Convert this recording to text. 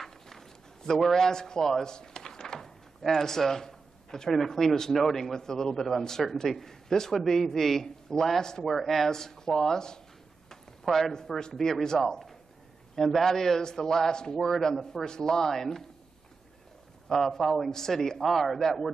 The whereas clause, as Attorney McLean was noting with a little bit of uncertainty, this would be the last whereas clause prior to the first be it resolved. And that is the last word on the first line following city R. That word